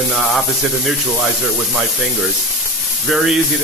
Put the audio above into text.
Opposite a neutralizer with my fingers. Very easy to